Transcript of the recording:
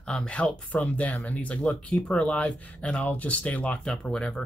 help from them. And he's like, look, keep her alive and I'll just stay locked up or whatever.